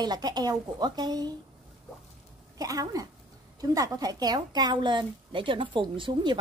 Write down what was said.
Đây là cái eo của cái áo nè. Chúng ta có thể kéo cao lên để cho nó phùng xuống như vậy.